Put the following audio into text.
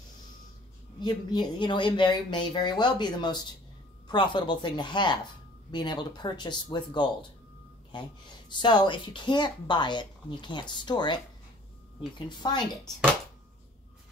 You know, it may very well be the most profitable thing to have, being able to purchase with gold. Okay, so if you can't buy it and you can't store it, you can find it.